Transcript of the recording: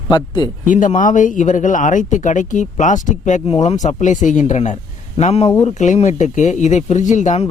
10. இந்த மாவை இவர்கள் அரைத்து கடைக்கு பிளாஸ்டிக் பேக் மூலம் சப்ளை செய்கின்றனர். நம்ம ஊர் கிளைமேட்டுக்கு இதை ஃப்ரிட்ஜில் தான்.